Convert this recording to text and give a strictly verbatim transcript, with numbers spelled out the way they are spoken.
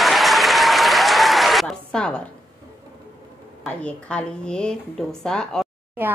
सांभर। आइए खा लीजिए डोसा। और।